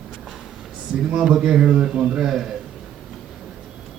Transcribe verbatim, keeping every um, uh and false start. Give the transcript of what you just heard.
Cinema ಬಗ್ಗೆ ಹೇಳಬೇಕು ಅಂದರೆ.